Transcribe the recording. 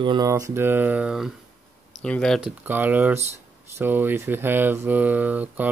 Turn off the inverted colors, so if you have